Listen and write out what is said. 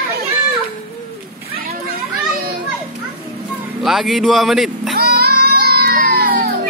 Lagi 2 menit.